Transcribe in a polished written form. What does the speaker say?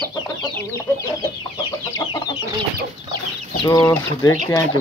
तो देखते हैं कि।